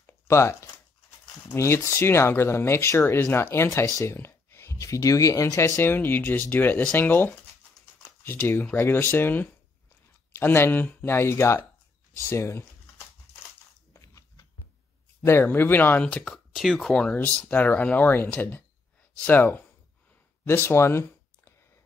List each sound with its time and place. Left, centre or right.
0.0 s a sound: left
1.5 s speech: left
5.8 s speech: left
13.9 s biting: left
15.4 s speech: left
16.0 s speech: centre
16.5 s speech: centre; by 19.6 s left
20.4 s speech: left